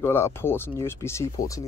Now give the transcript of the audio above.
Got a lot of ports and USB-C ports in.